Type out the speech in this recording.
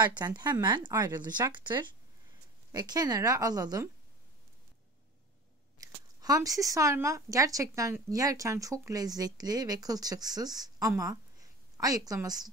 Zaten hemen ayrılacaktır. Ve kenara alalım. Hamsi sarma gerçekten yerken çok lezzetli ve kılçıksız ama ayıklaması